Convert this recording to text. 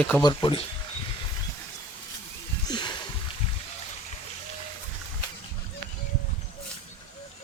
ખબર પડી.